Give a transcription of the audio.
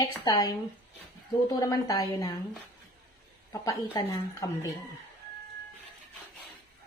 Next time, luto naman tayo ng papaitan ng kambing.